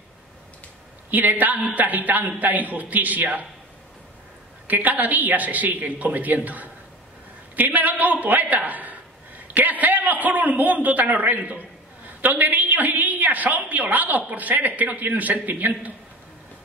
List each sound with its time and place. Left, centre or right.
1.1 s a man's voice: right
4.6 s a man's voice: right